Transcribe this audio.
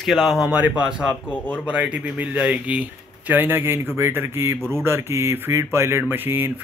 इसके अलावा हमारे पास आपको और वैरायटी भी मिल जाएगी चाइना के इंक्यूबेटर की, ब्रूडर की, feed pilot machine,